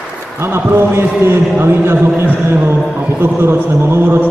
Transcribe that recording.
A na prvom mieste a víťazom dnešného alebo tohtoročného novoročného.